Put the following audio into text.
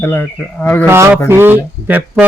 ಎಲ್ಲ ಆಳುಗಳು. Coffee, pepper.